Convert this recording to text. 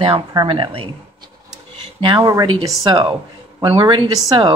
Down permanently. Now we're ready to sew. When we're ready to sew,